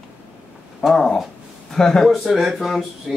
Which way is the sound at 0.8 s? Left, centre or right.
Centre.